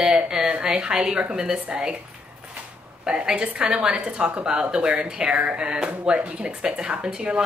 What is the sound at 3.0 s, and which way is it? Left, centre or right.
A woman's voice, centre.